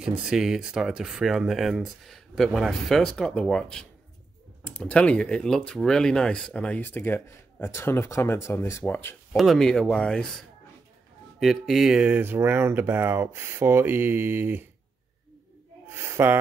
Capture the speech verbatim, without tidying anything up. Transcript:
You can see it started to fray on the ends. But when I first got the watch, I'm telling you, it looked really nice, and I used to get a ton of comments on this watch. Millimeter wise, it is round about forty-five.